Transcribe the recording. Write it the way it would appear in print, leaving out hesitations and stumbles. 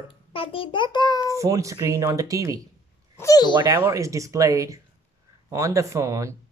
phone screen on the TV. So whatever is displayed on the phone.